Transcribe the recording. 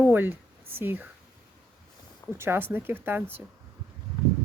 Роль цих учасників танцю.